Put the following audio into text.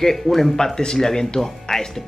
Que un empate si le aviento a este.